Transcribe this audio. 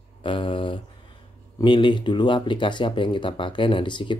milih dulu aplikasi apa yang kita pakai. Nah, di sini